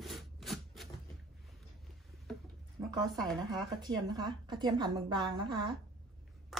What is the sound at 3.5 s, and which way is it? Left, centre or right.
A woman's voice, centre.